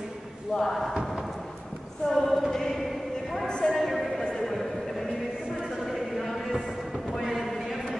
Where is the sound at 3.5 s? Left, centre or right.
Left.